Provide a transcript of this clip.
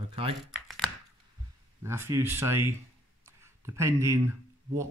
Okay, now if you see, depending what